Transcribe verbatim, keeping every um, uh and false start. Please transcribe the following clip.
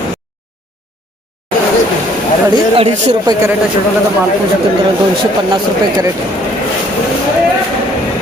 अडी अडीचशे रुपये कॅरेट अशा प्रकारचा माल पाहू शकतो मित्रांनो. दोनशे पन्नास रुपये कॅरेट.